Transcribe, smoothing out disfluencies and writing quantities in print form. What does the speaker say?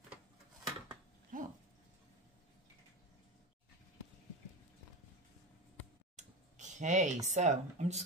Oh. Okay, so I'm just